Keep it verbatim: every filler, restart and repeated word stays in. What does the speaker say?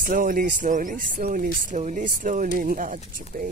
Slowly, slowly, slowly, slowly, slowly, not.